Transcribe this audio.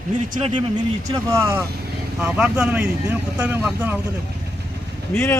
మీరు ఇచ్చిన డిమాండ్, మీరు ఇచ్చిన వాగ్దానం ఇది. మేము కొత్తగా మేము వాగ్దానం అడుగుతలేము. మీరే.